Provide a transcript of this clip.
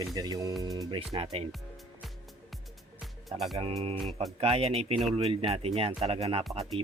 Welder yung brace natin. Talagang pagkaya na ipinul weld natin yan, talagang napakatibay.